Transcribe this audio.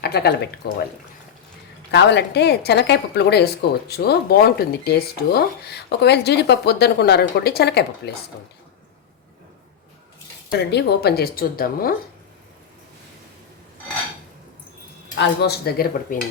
అట్లా కలబెట్టుకోవాలి. కావాలంటే శనక్కాయ పప్పులు కూడా వేసుకోవచ్చు, బాగుంటుంది టేస్టు. ఒకవేళ జీడిపప్పు వద్దనుకున్నారనుకోండి, శనక్కాయ పప్పులు వేసుకోండి. చూడండి, ఓపెన్ చేసి చూద్దాము. ఆల్మోస్ట్ దగ్గర పడిపోయింది.